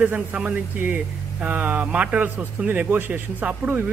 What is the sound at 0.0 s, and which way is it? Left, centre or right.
Speech, right.